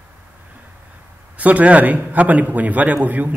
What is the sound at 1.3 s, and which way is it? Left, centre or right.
A man's voice, right.